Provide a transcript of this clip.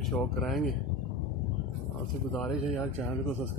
शौक कराएंगे। आपसे गुजारिश है यार, चैनल को सब्सक्राइब।